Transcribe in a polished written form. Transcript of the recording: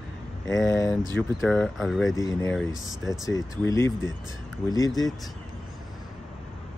And Jupiter already in Aries. That's it. We lived it. We lived it.